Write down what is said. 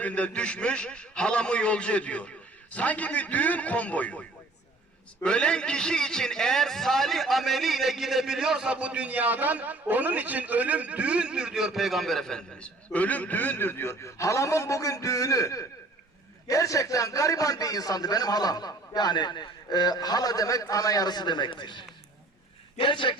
Günde düşmüş, halamı yolcu ediyor. Sanki bir düğün konvoyu. Ölen kişi için eğer salih ameliyle gidebiliyorsa bu dünyadan, onun için ölüm düğündür diyor Peygamber Efendimiz. Ölüm düğündür diyor. Halamın bugün düğünü. Gerçekten gariban bir insandı benim halam. Yani hala demek ana yarısı demektir. Gerçekten.